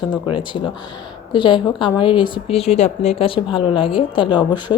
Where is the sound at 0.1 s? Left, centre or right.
Centre.